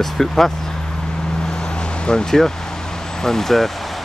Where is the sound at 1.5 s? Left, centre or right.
Centre.